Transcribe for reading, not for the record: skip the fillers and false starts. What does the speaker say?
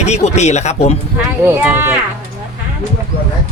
ที่กุฏิเหรอครับผม เออ